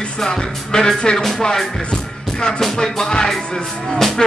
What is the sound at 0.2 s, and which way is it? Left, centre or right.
Music, centre.